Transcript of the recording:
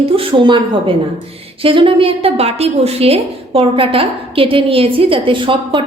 সমান হবে না। সেজন্য আমি একটা বাটি বসিয়ে পরোটাটা কেটে নিয়েছি যাতে সব কটা।